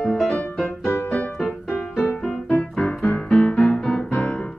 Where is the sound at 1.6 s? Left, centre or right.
Left.